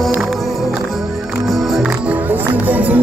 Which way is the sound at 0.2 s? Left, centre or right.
Centre.